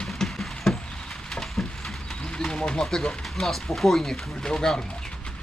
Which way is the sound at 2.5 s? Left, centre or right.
Centre.